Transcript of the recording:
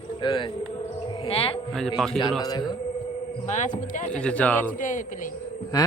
হ্যাঁ। এই যে পাখিগুলো আছে। মাছ পুঁতে এই যে জাল। ছুটে পেলে। হ্যাঁ।